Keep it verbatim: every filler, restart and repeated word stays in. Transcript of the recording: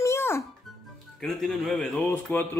Mío. Kenneth tiene nueve, dos, cuatro.